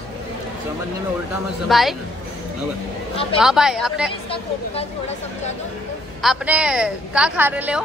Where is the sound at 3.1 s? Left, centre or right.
Centre.